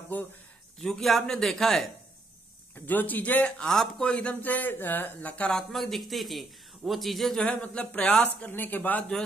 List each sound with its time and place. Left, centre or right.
0.1 s speech: left
0.7 s speech: centre
2.7 s speech: left
3.5 s speech: centre
4.1 s speech: left
4.4 s speech: left
5.5 s speech: centre
7.4 s speech: left
8.5 s speech: left